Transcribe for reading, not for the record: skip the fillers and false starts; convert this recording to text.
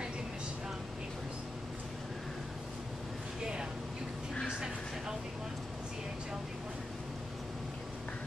Printing the papers. Yeah, can you send it to LD1, CHLD1?